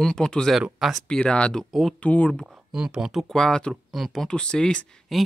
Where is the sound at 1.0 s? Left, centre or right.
Left.